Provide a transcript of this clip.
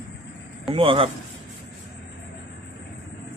ผงนัวครับ